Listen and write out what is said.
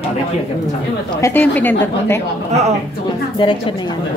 Ito yung pinindot mo, te? Oo. Diretso na yan.